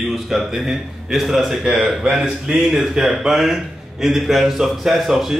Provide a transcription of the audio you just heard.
Use करते हैं। इस तरह से क्या when acetylene is क्या burned in the presence of excess oxygen।